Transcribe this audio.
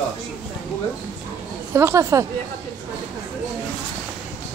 Ja, wacht even.